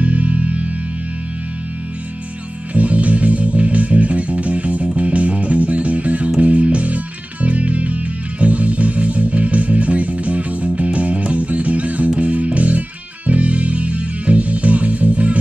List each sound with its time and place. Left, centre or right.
0.0 s music: right
2.7 s music: right